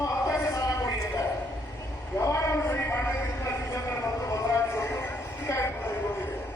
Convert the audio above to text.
10ಕ್ಕೆ ಸಾಲ ಕೊಡಿ ಅಂತ. ವ್ಯವಹಾರವನ್ನು ಸರಿ ಮಾಡಲಿಕ್ಕೆ ಶಿವಶಂಕರ್ ಮತ್ತು ಬಸವರಾಜ್ ಗೊತ್ತು, ಈ ಕಾರ್ಯಕ್ರಮದಲ್ಲಿ ಗೊತ್ತಿದೆ.